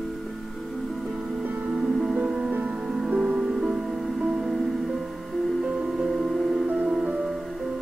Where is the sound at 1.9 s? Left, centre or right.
Centre.